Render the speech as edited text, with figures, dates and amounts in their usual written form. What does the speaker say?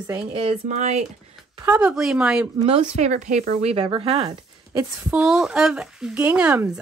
Is probably my most favorite paper we've ever had. It's full of ginghams.